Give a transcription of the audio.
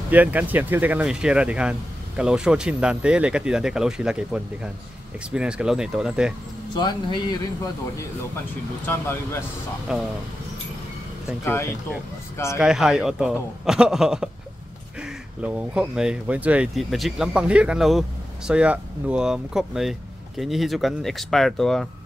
Tian kan thiam thil te kan lo in share a tikhan ka lo show thin dan te leh ka tih dan te ka lo hrilh a keipawn tikhan experience ka lo neih tawh na te. Chuan hei Rinhlua dawr hi lo pan thin ru Chanmari West ah. Thank you, thank you. Sky High Auto. Lo awm khawp mai. Vawiin chu hei tih magic lampang hlir kan lo sawi a, nuam khawp mai. Keini hi chu kan expire tawh a.